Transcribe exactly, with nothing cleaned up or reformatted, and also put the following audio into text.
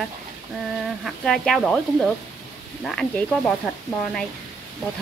à, hoặc trao đổi cũng được. Đó, anh chị có bò thịt, bò này, bò thịt.